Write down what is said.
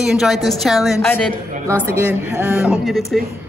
You enjoyed this challenge? I did. Lost again. I hope you did too.